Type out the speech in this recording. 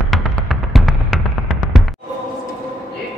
(no speech)